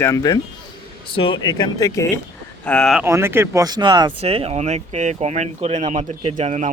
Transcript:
জানবেন। সো এখান থেকে অনেকের প্রশ্ন আছে, অনেকে কমেন্ট করেন আমাদেরকে জানেন।